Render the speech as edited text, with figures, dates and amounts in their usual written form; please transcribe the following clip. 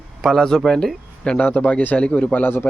Palazzo pant, രണ്ടാമത്തെ ഭാഗ്യശാലിക്ക് ഒരു palazzo.